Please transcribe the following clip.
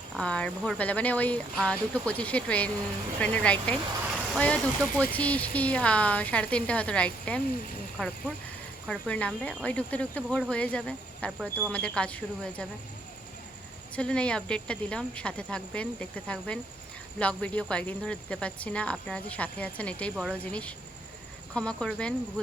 আর ভোরবেলা মানে ওই 2:25-এ ট্রেনের রাইট টাইম, ওই 2:25 কি 3:30 হয়তো রাইট টাইম খড়গপুরে নামবে। ওই ঢুকতে ঢুকতে ভোর হয়ে যাবে, তারপরে তো আমাদের কাজ শুরু হয়ে যাবে। চলুন এই আপডেটটা দিলাম, সাথে থাকবেন, দেখতে থাকবেন। ব্লগ ভিডিও কয়েকদিন ধরে দিতে পারছি না, আপনারা যে সাথে আছেন এটাই বড় জিনিস। ক্ষমা করবেন ভুল।